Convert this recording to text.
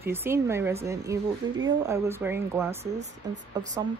If you've seen my Resident Evil video, I was wearing glasses of some